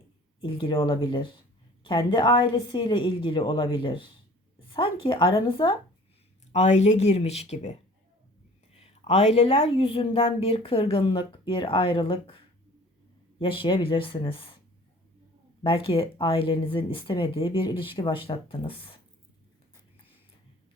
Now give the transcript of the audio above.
ilgili olabilir. Kendi ailesiyle ilgili olabilir. Sanki aranıza aile girmiş gibi. Aileler yüzünden bir kırgınlık, bir ayrılık yaşayabilirsiniz. Belki ailenizin istemediği bir ilişki başlattınız.